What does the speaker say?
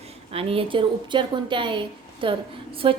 आणि याच्यावर उपचार कोणते आहे? तर स्वच्छ.